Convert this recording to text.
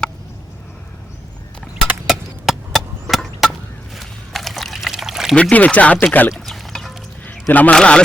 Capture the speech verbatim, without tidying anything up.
வெட்டி வச்ச ஆட்டுக்கால். இது நம்ம நல்லா.